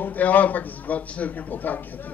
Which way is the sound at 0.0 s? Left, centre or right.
Left.